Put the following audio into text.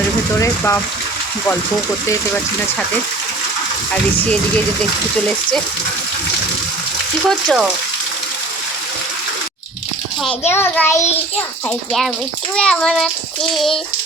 ভেতরে বা গল্পও করতে যেতে পারছি না ছাদে। আর ঋষি এদিকে যে দেখতে চলে এসছে। কি করছো? হ্যালো গাইস, আজকে আমি চূড়া বানাচ্ছি।